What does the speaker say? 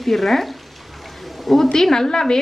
ஊற்றிடுறேன். ஊற்றி நல்லா